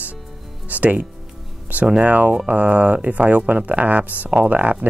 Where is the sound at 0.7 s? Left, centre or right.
Right.